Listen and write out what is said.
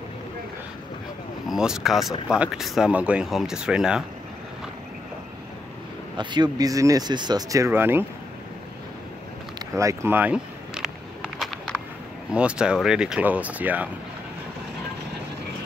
Most cars are parked, some are going home just right now. A few businesses are still running, like mine. Most are already closed, yeah.